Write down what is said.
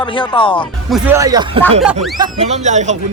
ไปเที่ยวต่อ มึงซื้ออะไรกัน น้ำลำไยขอบคุณ